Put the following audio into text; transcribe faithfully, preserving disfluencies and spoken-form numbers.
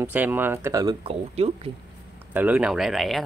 Xem cái tờ lư cũ trước đi, tờ lư nào rẻ rẻ.